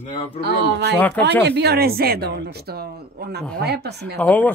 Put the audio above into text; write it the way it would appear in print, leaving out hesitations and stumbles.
Nema problema. On je bio rezedo, ono što ona boja, pa sam ja to. A ovo